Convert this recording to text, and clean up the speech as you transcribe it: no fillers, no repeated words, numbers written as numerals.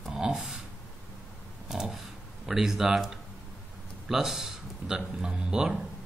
Of what is that? Plus that number.